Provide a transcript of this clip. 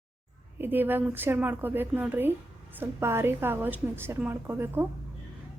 ಇದು ಇವಾಗ ಮಿಕ್ಸರ್ ಮಾಡ್ಕೋಬೇಕು ನೋಡ್ರಿ. ಸ್ವಲ್ಪ ಬಾರೀಕ್ ಆಗೋಷ್ಟು ಮಿಕ್ಸರ್ ಮಾಡ್ಕೋಬೇಕು.